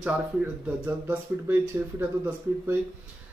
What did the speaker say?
4 feet, 10 feet by 6 feet है तो 10 feet by.